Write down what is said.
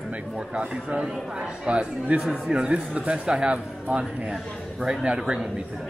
Make more copies of, but this is, you know, this is the best I have on hand right now to bring with me today.